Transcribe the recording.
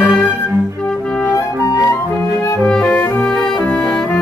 (no speech)